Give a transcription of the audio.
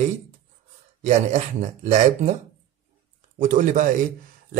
يعني إحنا لعبنا، وتقول لي بقى إيه؟